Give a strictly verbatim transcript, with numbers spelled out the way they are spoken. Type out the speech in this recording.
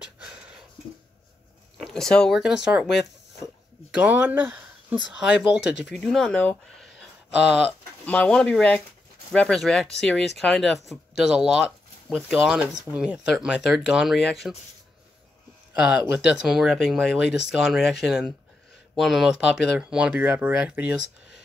So we're gonna start with Gon's High Voltage. If you do not know, uh, my Wannabe React Rappers React series kind of does a lot with Gon, and this will be my, thir my third Gon reaction. Uh, with Decimal Murder being my latest Gon reaction and one of my most popular Wannabe Rapper React videos.